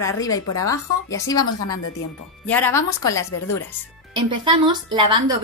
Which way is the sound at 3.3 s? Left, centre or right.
Left.